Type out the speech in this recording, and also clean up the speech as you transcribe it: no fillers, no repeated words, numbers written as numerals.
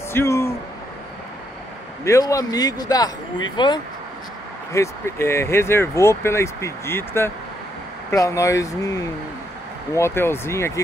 Meu amigo da Ruiva reservou pela Expedita para nós um hotelzinho aqui.